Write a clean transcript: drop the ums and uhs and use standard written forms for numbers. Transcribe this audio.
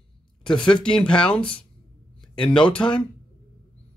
to 15 pounds in no time?